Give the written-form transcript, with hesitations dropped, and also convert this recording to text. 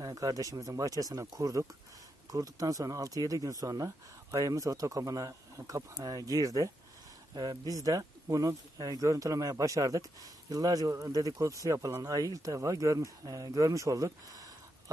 Kardeşimizin bahçesine kurduk. Kurduktan sonra 6-7 gün sonra ayımız otokabına girdi. Biz de bunu görüntülemeye başardık. Yıllarca dedikodusu yapılan ayı ilk defa görmüş olduk.